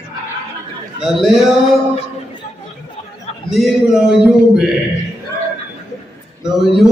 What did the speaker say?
Na leo niko na ujumbe.